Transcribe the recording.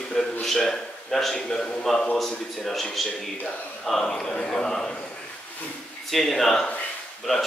Pred duše naših merhuma, posebice naših šehida. Amin. Cijenjena braćo